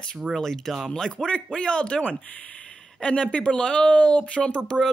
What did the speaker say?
That's really dumb. Like, what are y'all doing? And then people are like, oh, Trump for president.